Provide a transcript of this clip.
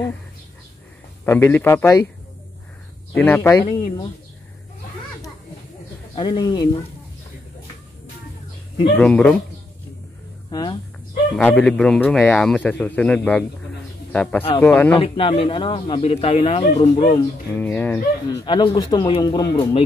Pambili papay? Tinapay? Ano hingin mo? Ano hingin mo? Brum brum? Ha? Mabili brum brum, hayaan mo sa susunod bag sa Pasko, ano? Pagbalik namin, ano, mabili tayo ng brum brum. Yan. Anong gusto mo yung brum brum? May